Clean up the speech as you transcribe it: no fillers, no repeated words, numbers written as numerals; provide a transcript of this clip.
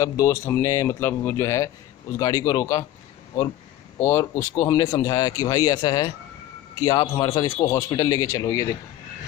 सब दोस्त हमने मतलब जो है उस गाड़ी को रोका और उसको हमने समझाया कि भाई ऐसा है कि आप हमारे साथ इसको हॉस्पिटल लेके चलो। ये देखो।